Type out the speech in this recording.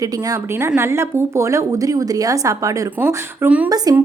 விட்டுட்டிங்க அப்படின்னா நல்லா பூ போல் உதிரி உதிரியாக சாப்பாடு இருக்கும். ரொம்ப.